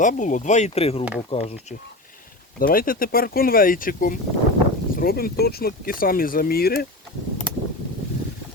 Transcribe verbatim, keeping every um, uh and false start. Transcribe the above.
Да, було два і три, грубо кажучи. Давайте тепер конвейчиком зробимо точно такі самі заміри.